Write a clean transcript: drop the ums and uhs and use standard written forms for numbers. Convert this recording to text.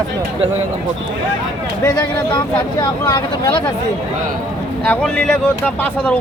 বেচা কেনার দাম কত? বেচা কেনার দাম চাচ্ছি এখন, আগে তো মেলা চাচ্ছি, এখন নিলে গরুর দাম 5,000।